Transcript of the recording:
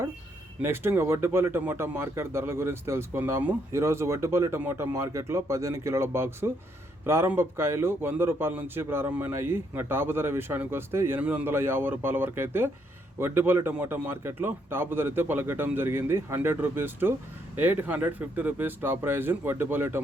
Next ఇంకా Vaddipalli tomato market ధరల గురించి తెలుసుకుందాము. ఈరోజు వడ్డిపల్లి టమోటా మార్కెట్లో 15 కిలోల బాక్సు ప్రారంభ కాయలు 100 రూపాయల నుంచి ప్రారంభమైనాయి. ఇంకా టాప్ ధర విషయానికి వస్తే 850 రూపాయల వరకు అయితే వడ్డిపల్లి టమోటా మార్కెట్లో టాప్ ధర అయితే పలకటం జరిగింది. ₹100 to ₹850 top price in Vaddipalli.